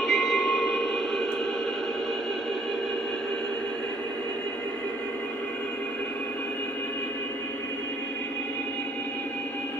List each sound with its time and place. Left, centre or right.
0.0 s train: centre